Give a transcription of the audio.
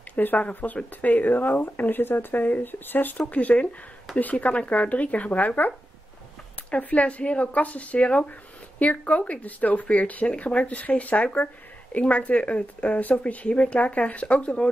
Deze waren volgens mij €2. En er zitten 6 stokjes in. Dus die kan ik 3 keer gebruiken. Een fles Hero Cassersero. Hier kook ik de stoofpeertjes in. Ik gebruik dus geen suiker. Ik maak de stoofpeertjes hiermee klaar. Krijgen ze ook de rode.